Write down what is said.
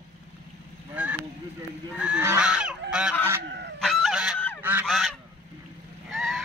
मैं।